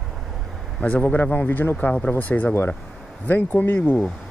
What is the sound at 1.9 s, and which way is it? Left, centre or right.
Speech, centre.